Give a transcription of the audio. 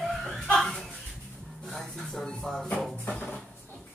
1975 is old.